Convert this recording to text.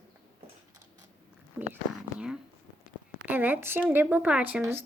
Bir saniye. Evet, şimdi bu parçamızı